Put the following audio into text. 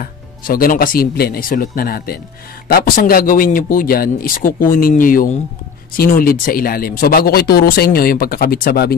So, ganun kasimple, naisulot na natin. Tapos, ang gagawin nyo po dyan is kukunin nyo yung sinulid sa ilalim. So, bago ko ituro sa inyo yung pagkakabit sa bobbin